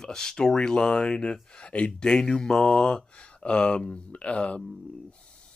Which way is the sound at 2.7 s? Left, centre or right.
Left.